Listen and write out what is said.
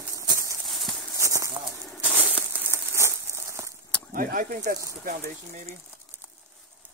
Wow. I think that's just the foundation, maybe.